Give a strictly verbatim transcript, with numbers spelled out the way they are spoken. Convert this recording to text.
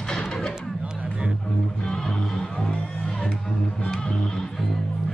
Get on that, dude.